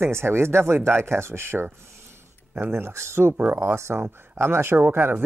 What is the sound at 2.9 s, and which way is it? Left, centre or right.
Speech, right.